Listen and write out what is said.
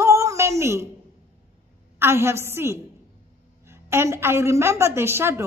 Many I have seen. And I remember the shadow.